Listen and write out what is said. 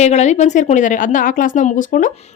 ಗಳಲ್ಲಿ ಬಂದು ಸೇರ್ಕೊಂಡಿದ್ದಾರೆ. ಅದನ್ನ ಆ ಕ್ಲಾಸ್ನ ಮುಗಿಸ್ಕೊಂಡು.